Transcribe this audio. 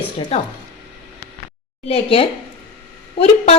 കേട്ടോ. ഇതിലേക്ക് ഒരു